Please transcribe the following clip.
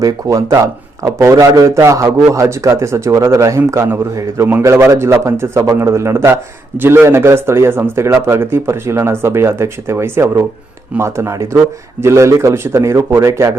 ಬೇಕು ಅಂತ ಪೌರಾಡಳಿತ ಹಾಗೂ ಹಜ್ ಖಾತೆ ಸಚಿವರಾದ ರಹೀಂ ಖಾನ್ ಅವರು ಹೇಳಿದರು. ಮಂಗಳವಾರ ಜಿಲ್ಲಾ ಪಂಚಾಯತ್ ಸಭಾಂಗಣದಲ್ಲಿ ನಡೆದ ಜಿಲ್ಲೆಯ ನಗರ ಸ್ಥಳೀಯ ಸಂಸ್ಥೆಗಳ ಪ್ರಗತಿ ಪರಿಶೀಲನಾ ಸಭೆಯ ಅಧ್ಯಕ್ಷತೆ ವಹಿಸಿ ಅವರು ಮಾತನಾಡಿದರು. ಜಿಲ್ಲೆಯಲ್ಲಿ ಕಲುಷಿತ ನೀರು ಪೂರೈಕೆ.